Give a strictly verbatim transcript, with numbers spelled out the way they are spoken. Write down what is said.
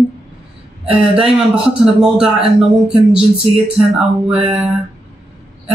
دايما بحطهن بموضع إنه ممكن جنسيتهن أو.